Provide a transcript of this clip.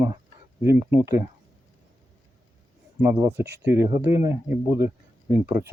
Вімкнути на 24 години, і буде він працювати.